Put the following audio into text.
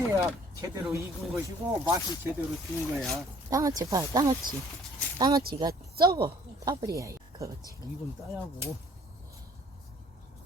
해야 제대로 익은 것이고 맛이 제대로 든 거야. 땅어치 봐, 땅어치. 땅어치가 썩어. 따버려야 그거지. 이건 따야고.